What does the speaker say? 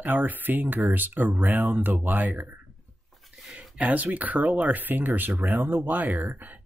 Our fingers around the wire. As we curl our fingers around the wire,